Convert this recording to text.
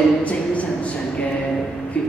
精神上嘅。